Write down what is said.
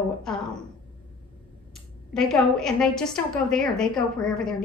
They go, and they just don't go there. They go wherever they're